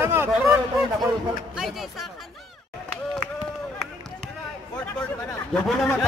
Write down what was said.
Ay, Jay, saka na. Board, board, mana.